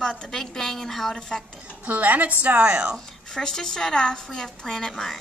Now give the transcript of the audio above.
About the Big Bang and how it affected. Planet style. First to start off, we have planet Mars.